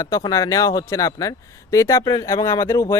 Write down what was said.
তখন আর নেওয়া হচ্ছে না আপনার। তো এটা আপনার এবং আমাদের উভয়।